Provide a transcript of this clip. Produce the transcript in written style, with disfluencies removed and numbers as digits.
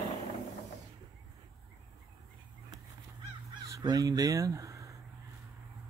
Screened in.